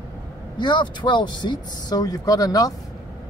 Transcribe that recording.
You have 12 seats, so you've got enough.